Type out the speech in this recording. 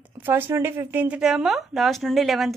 First నుండి 15th term, last నుండి 11th.